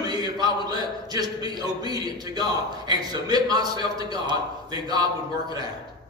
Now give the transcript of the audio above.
Me if I would let just be obedient to God and submit myself to God, then God would work it out.